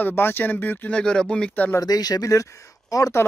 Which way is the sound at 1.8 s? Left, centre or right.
Left.